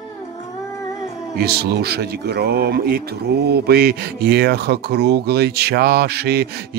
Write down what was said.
И слушать гром и трубы, и эхо круглой чаши.